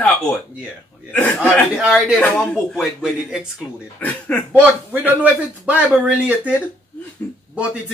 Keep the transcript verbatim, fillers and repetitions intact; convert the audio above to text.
Talk about? Yeah, yeah. Already, already in one book where, where it excluded. But we don't know if it's Bible related, but it